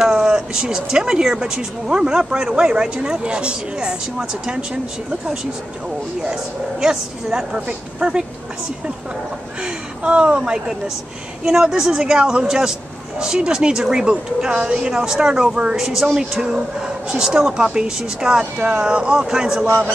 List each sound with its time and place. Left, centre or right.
0.0 s speech: centre
6.8 s speech: centre
9.6 s a woman's voice: right
18.4 s speech: right